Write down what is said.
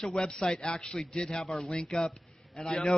Website actually did have our link up, and I know.